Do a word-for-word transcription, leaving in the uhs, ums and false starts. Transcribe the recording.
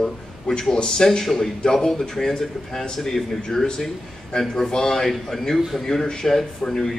Which will essentially double the transit capacity of New Jersey and provide a new commuter shed for New